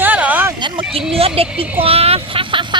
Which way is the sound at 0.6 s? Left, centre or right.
Right.